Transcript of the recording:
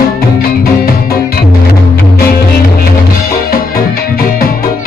(no speech)